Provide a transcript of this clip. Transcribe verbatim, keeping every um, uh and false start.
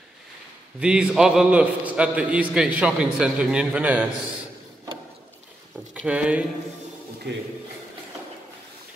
These are the lifts at the Eastgate Shopping Centre in Inverness. Okay. Okay.